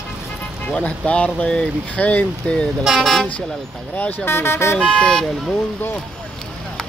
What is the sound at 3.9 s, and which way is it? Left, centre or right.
Speech, left.